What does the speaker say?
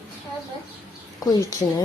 Evet. Koy içine.